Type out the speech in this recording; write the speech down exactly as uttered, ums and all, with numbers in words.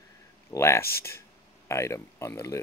Last item on the list.